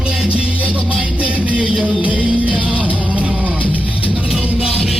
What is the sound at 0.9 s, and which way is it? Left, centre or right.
Music, right.